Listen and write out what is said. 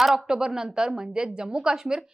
4 October नंतर म्हणजे जम्मू काश्मीर.